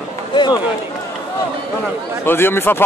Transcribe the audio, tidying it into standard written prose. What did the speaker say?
Oddio, mi fa paura.